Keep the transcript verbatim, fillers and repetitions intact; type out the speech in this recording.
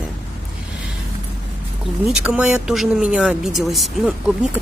Клубничка моя тоже на меня обиделась. Ну, клубника.